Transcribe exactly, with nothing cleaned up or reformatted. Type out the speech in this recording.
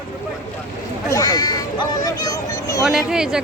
অনেকে এই।